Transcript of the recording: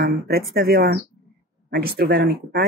Predstavila magistru Veroniku.